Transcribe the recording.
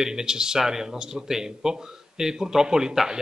Necessari al nostro tempo, e purtroppo l'Italia.